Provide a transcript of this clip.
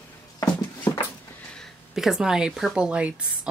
Because my purple lights